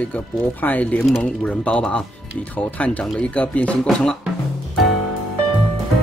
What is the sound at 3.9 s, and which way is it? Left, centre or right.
Speech, centre.